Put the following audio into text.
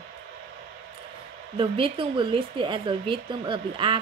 The victim was listed as a victim of the